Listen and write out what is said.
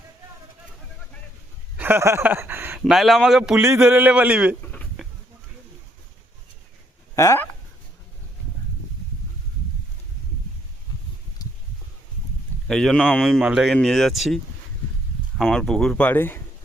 নাইলে আমাকে পুলিশ ধরে লে পালিবে। হ্যাঁ, এই জন্য আমি মালটাকে নিয়ে যাচ্ছি আমার পুকুর পাড়ে।